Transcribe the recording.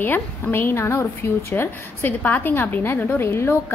மெயினான ஒரு future. So இது பார்த்தீங்க அப்படின்னா இது வந்து ஒரு எல்லோ.